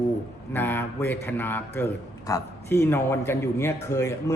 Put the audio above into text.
นะเวทนาเกิด ครับ ที่นอนกันอยู่เนี่ยเคยเมื่อ